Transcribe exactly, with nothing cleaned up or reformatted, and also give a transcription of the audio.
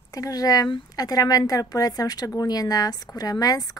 Także Atramental polecam szczególnie na skórę męską.